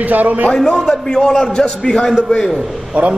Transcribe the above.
विचारों में। I know that we all are just behind the veil. और हम